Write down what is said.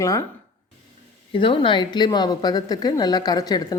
இதோ நான் இட்லி மாவு பதத்துக்கு நல்லா கரைச்சி எடுத்து.